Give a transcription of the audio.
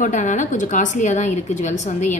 போட்டனால கொஞ்சம் காஸ்ட்லியாக தான் இருக்குது ஜுவல்ஸ் வந்து.